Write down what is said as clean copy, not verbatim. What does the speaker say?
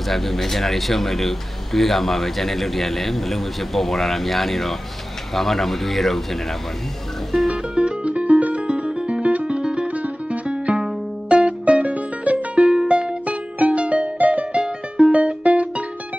စားပြီးမယ်ကျန်တာတွေရှုံ့မယ်လို့တွေးကမှပဲကျန်တဲ့လုပ်တွေကလည်းမလုံးမဖြစ်ပေါ်ပေါ်လာတာများနေတော့ဘာမှတော့မတွေးရတော့ဘူးဖြစ်နေတာပေါ့လေ။